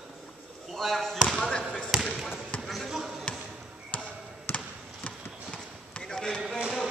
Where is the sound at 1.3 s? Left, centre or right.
Centre.